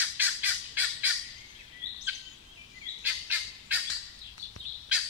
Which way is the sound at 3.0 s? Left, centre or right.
Centre.